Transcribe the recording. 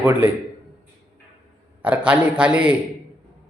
पडले. अरे खाली खाली.